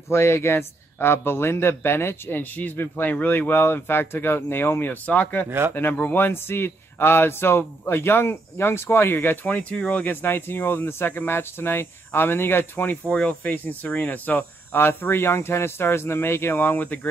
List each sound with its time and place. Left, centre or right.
0.1 s speech: left